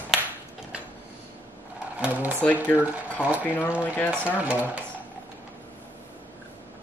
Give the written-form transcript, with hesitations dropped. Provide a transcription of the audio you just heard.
Almost like your coffee normally get at Starbucks.